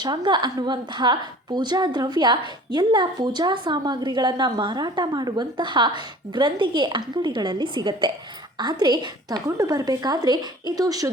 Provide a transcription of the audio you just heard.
ಪಂಚಾಂಗ ಅನ್ನುವಂತಹ ಪೂಜಾ ದ್ರವ್ಯ ಎಲ್ಲ ಪೂಜಾ ಸಾಮಗ್ರಿಗಳನ್ನು ಮಾರಾಟ ಮಾಡುವಂತಹ ಗ್ರಂಥಿಗೆ ಅಂಗಡಿಗಳಲ್ಲಿ ಸಿಗತ್ತೆ. ಆದರೆ ತಗೊಂಡು ಬರಬೇಕಾದ್ರೆ ಇದು.